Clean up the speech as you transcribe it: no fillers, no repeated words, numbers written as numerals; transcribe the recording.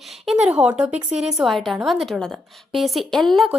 ഇന്നൊരു hot topic സീരീസുമായിട്ടാണ് വന്നിട്ടുള്ളത്. PSC എല്ലാ